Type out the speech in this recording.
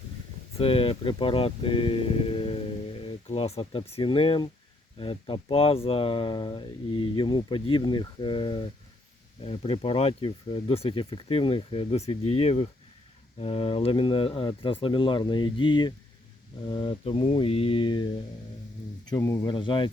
Це препарати класу Топсінем, Топаза і йому подібних препаратів, досить ефективних, досить дієвих, трансламінарної дії, тому і в чому виражається.